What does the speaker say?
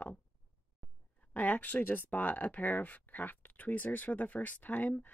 I actually just bought a pair of craft tweezers for the first time.